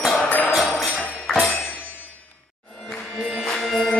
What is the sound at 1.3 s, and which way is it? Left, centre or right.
Music, centre.